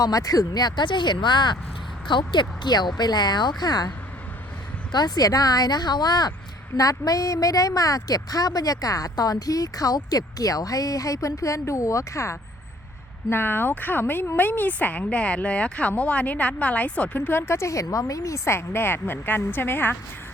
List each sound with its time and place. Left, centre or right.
0.0 s a woman's voice: left
13.3 s speech: left
17.2 s a woman's voice: left
18.4 s speech: left